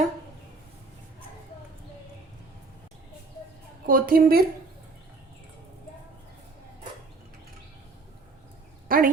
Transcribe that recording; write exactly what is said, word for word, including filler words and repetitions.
कोथिंबीर आणि.